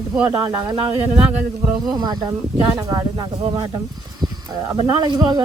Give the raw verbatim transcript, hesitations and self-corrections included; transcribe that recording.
போட்டாண்டாங்க. நாங்கள் நாங்கள் இதுக்கு பிறகு போக மாட்டோம், யானை காடு நாங்கள் போக மாட்டோம். அப்போ நாளைக்கு போக.